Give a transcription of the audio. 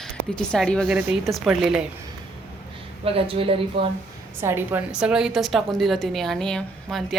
तिची साडी वगैरे ते इथंच पडलेलं आहे बघा. ज्वेलरी पण, साडी पण सगळं इथंच टाकून दिलं तिने आणि मला ती.